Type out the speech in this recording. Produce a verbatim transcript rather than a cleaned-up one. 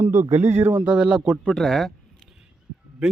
ಒಂದು ಗಲೀಜಿರುವಂಥವೆಲ್ಲ ಕೊಟ್ಬಿಟ್ರೆ.